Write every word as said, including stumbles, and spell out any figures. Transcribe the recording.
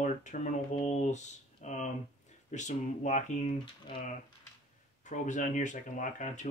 Terminal holes. Um, there's some locking uh, probes on here so I can lock onto.